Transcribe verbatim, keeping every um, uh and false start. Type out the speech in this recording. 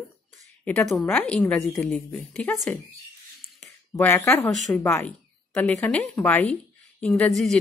এটা তোমরা ইংরাজিতে লিখবে, ঠিক আছে? বয়াকার হস্যই বাই, তাহলে এখানে বাই ইংরাজি।